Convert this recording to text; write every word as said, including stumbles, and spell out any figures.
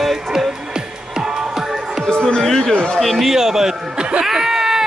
Ist nur eine Lüge. Ich gehe nie arbeiten.